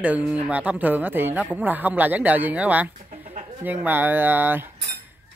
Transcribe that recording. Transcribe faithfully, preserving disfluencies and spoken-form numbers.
Đường mà thông thường thì nó cũng là không là vấn đề gì các bạn, nhưng mà.